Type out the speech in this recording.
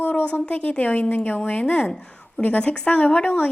선택이 되어 있는 경우에는 우리가 색상을 활용하기